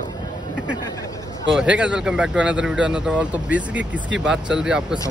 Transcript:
तो hey guys, welcome back to another video another. तो basically किसकी बात चल रही है आपको।